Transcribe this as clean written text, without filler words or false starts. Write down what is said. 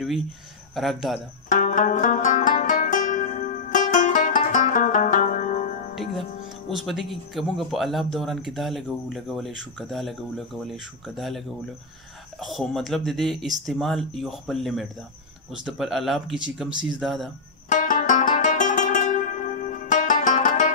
وي راګ دا ده، ټیک ده. اوس په دې کې که موږ په الاپ دوران کې دا لګو لګولی شو، که دا لګو لګولی شو، که دا لګو، خو مطلب د دې استعمال یو خپل لیمیټ ده. اوس د پر الاپ کې چې کوم څیز دا ده.